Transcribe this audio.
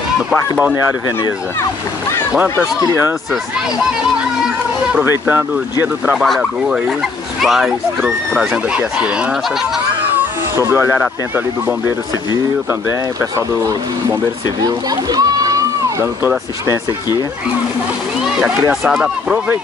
No Parque Balneário Veneza. Quantas crianças aproveitando o Dia do Trabalhador aí, os pais trazendo aqui as crianças, sob o olhar atento ali do Bombeiro Civil também, o pessoal do Bombeiro Civil dando toda a assistência aqui. E a criançada aproveitando.